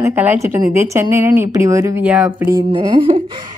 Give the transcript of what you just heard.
கலாய்ச்சிட்டு இருந்தேன், இதே சென்னையில நீ இப்படி வருவியா அப்படின்னு.